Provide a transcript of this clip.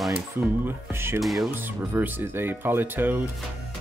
Fu, Shilios. Reverse is a Politoed.